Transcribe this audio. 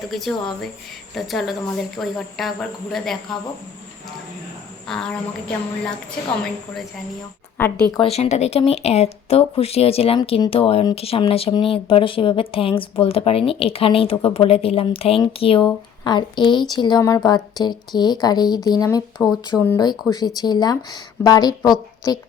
কিছু হবে। তো চলো তোমাদেরকে ওই ঘরটা একবার ঘুরে দেখাবো, আর আমাকে কেমন লাগছে কমেন্ট করে জানিও। আর ডেকোরেশনটা দেখে আমি এত খুশি হয়েছিলাম, কিন্তু অয়নকে সামনাসামনি একবারও সেভাবে thanks বলতে পারিনি। এখানেই তোকে বলে দিলাম thank you. আর এই ছিল আমার বার্থডের কেক। আর এই দিন আমি প্রচণ্ডই খুশি ছিলাম। বাড়ির প্রত্যেক।